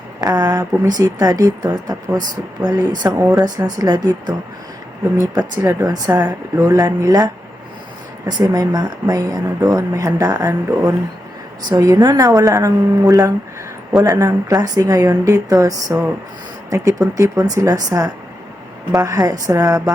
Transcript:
Bumisita dito. Tapos, bali, isang oras lang sila dito. Lumipat sila doon sa lola nila. Kasi may ano doon, may handaan doon. So, you know na wala nang klase ngayon dito. So, nagtipon-tipon sila sa bahay.